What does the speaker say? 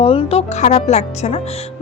তো খারাপ লাগছে না।